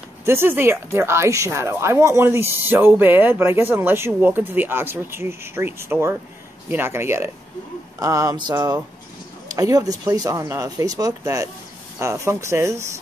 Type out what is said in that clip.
This is their eyeshadow. I want one of these so bad, but I guess unless you walk into the Oxford Street store, you're not going to get it. So I do have this place on Facebook that Funk Says.